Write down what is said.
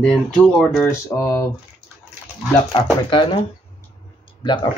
Then two orders of Black Africana. Black.